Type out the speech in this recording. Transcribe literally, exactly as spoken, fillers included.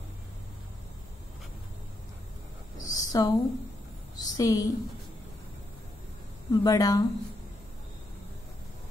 सौ से बड़ा।